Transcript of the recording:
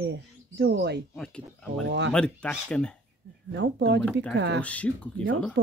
Dói. Aqui, a maritaca, né? Não pode picar. É o Chico que falou?